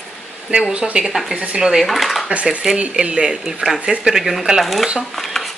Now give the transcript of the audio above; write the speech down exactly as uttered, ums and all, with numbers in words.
De uso, así que también ese sí lo dejo. Hacerse el, el, el francés, pero yo nunca las uso.